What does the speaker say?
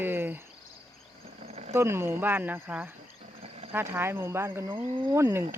ต้นหมู่บ้านนะคะ ถ้าท้ายหมู่บ้านก็นู้น1